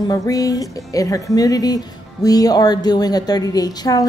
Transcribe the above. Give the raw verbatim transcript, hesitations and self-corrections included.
Marie in her community. We are doing a thirty day challenge.